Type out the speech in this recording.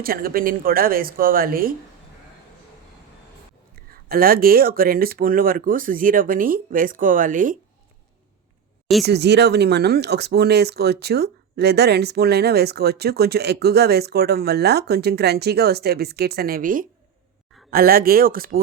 శనగపిండిని కూడా వేసుకోవాలి. అలాగే ఒక 2 స్పూన్ల వరకు సుజీ రవ్వని వేసుకోవాలి. ఈ సుజీ రవ్వని మనం ఒక స్పూన్ వేసుకోవచ్చు, లేదా 2 స్పూన్లైనా వేసుకోవచ్చు. కొంచెం ఎక్కువగా వేసుకోవడం వల్ల కొంచెం క్రంచీగా వస్తాయి బిస్కెట్స్ అనేవి. అలాగే ఒక స్పూన్.